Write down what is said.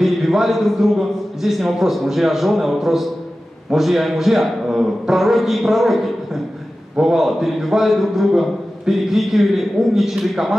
Перебивали друг друга. Здесь не вопрос мужья, жены, а вопрос мужья и мужья, пророки и пророки. Бывало, перебивали друг друга, перекрикивали, умничали, команды.